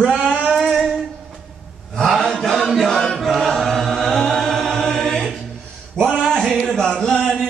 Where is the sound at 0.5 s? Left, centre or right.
Centre.